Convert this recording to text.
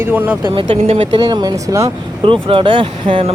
இது one of the method. இந்த மெத்தட்லேயும் நம்ம என்ன செய்யலாம், ரூஃப் ராடை நம்ம.